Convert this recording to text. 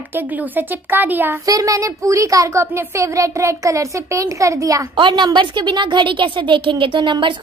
के ग्लू से चिपका दिया। फिर मैंने पूरी कार को अपने favourite red colour से पेंट कर दिया। और नंबर्स के बिना घड़ी कैसे देखेंगे, तो नंबर्स।